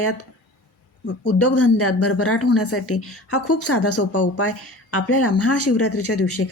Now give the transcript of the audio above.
उद्योगधंद्यात भरभराट होण्यासाठी हा खूप साधा सोपा उपाय आपल्याला महाशिवरात्रीच्या दिवशी.